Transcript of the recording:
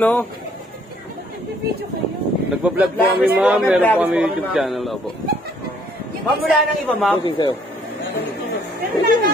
No? Nagpa-vlog po kami, ma'am. Meron po kami YouTube channel. Opo. Ma'am, wala nang iba, ma'am. Bossing sa'yo.